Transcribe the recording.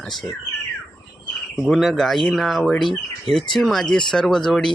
असे. गुण गाईन आवडी हेची माझी सर्व जोडी.